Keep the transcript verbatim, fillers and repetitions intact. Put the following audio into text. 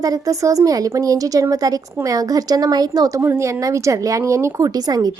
तारीख तर सहज मिळाली, पण यांची जन्मतारीख अं, घरच्यांना माहीत नव्हतं म्हणून यांना विचारले आणि यांनी खोटी सांगितली.